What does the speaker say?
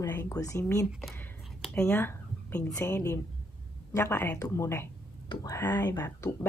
Là hình của Jimin. Đây nhá, mình sẽ đến nhắc lại này, tụ 1 này, tụ 2 và tụ 3.